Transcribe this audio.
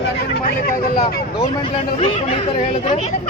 ನಾನೇನು ಮಾಡ್ಲಿಕ್ಕಾಗಲ್ಲ. ಗೌರ್ಮೆಂಟ್ ಲ್ಯಾಂಡಲ್ಲಿ ಕೂತ್ಕೊಂಡು ಈ ಥರ ಹೇಳಿದ್ರೆ.